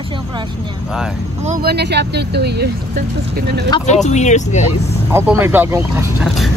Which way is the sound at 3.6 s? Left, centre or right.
Centre.